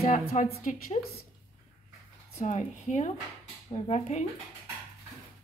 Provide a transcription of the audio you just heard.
Outside stitches. So here we're wrapping.